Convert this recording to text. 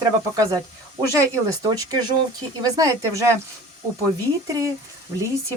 Треба показати. Уже і листочки жовті, і ви знаєте, вже у повітрі, в лісі.